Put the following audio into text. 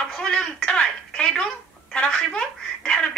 ኣብ ሆላንድ ጥራይ ከይዶም ተራኺቦም ድሕሪ።